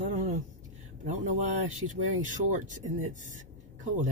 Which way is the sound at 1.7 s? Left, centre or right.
Right.